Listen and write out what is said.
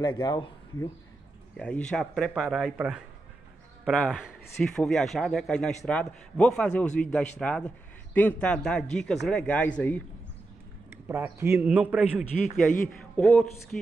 Legal, viu? E aí já preparar aí para se for viajar, né, cair na estrada. Vou fazer os vídeos da estrada, tentar dar dicas legais aí para que não prejudique aí outros.